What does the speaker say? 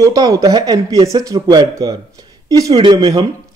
चौथा होता है NPSH required curve. इस वीडियो में हम